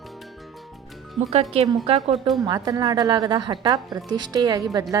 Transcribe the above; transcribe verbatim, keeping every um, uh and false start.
ಮುಖಕ್ಕೆ ಮುಖ ಕೊಟ್ಟು ಮಾತನಾಡಲಾಗದ ಹಠ ಪ್ರತಿಷ್ಠೆಯಾಗಿ ಬದಲಾಗಿದೆ.